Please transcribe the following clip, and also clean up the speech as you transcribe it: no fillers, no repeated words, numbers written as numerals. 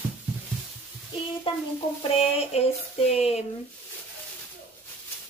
Y también compré este.